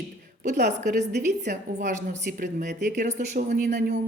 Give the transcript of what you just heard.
Будь ласка, роздивіться уважно всі предмети, які розташовані на ньому.